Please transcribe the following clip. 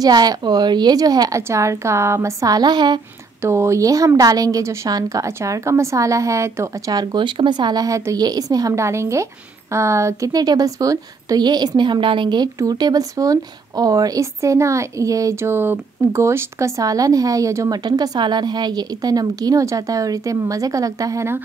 जाए। और ये जो है अचार का मसाला है, तो ये हम डालेंगे, जो शान का अचार का मसाला है, तो अचार गोश्त का मसाला है, तो ये इसमें हम डालेंगे कितने टेबल स्पून, तो ये इसमें हम डालेंगे 2 टेबल स्पून। और इससे ना ये जो गोश्त का सालन है या जो मटन का सालन है ये इतना नमकीन हो जाता है और इतने मज़े का लगता है ना।